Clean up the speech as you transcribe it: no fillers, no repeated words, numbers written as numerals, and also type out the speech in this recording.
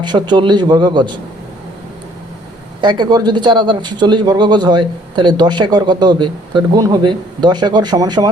840 বর্গগজ। 1 acre যদি 4840 বর্গগজ হয়, তাহলে 10 একর কত হবে? তাহলে গুণ হবে 10 একর সমান সমান।